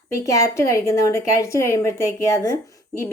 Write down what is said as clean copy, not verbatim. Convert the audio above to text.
അപ്പോൾ ഈ ക്യാരറ്റ് കഴിക്കുന്നതുകൊണ്ട് കഴിച്ച് കഴിയുമ്പോഴത്തേക്ക് അത് ഈ